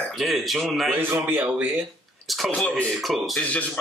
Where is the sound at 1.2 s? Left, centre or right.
Right.